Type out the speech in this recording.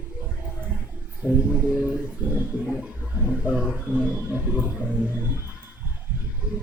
Frame ഉപയോഗിച്ച് നോക്കിയിട്ട് കളറൊക്കെ മാറ്റി കൊടുക്കാവുന്നതാണ്.